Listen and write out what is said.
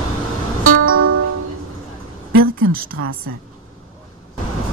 Birkenstraße.